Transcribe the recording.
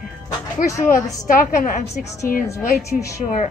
First of all, the stock on the M16 is way too short.